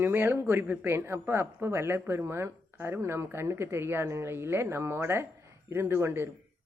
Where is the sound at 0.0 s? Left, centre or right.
Right.